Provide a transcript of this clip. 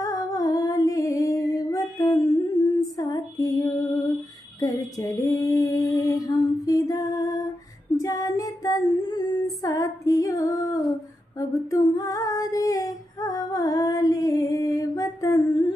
हवाले वतन साथियों, कर चले हम फिदा जाने तन साथियों, अब तुम्हारे हवाले वतन।